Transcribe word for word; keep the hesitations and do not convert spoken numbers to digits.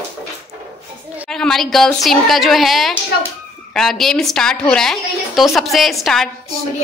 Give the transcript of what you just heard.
और हमारी girls team का जो है गेम स्टार्ट हो रहा है, तो सबसे स्टार्ट।